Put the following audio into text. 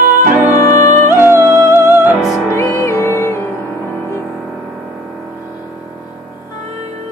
Loves me.